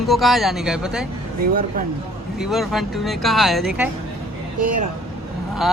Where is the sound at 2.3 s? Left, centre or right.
Centre.